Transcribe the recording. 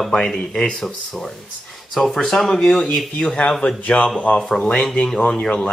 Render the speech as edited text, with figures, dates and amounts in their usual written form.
By the Ace of Swords. So for some of you, if you have a job offer landing on your